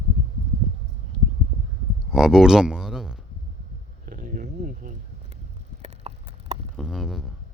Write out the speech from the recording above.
Abi orada mağara var. He, gördün mü? Ha baba.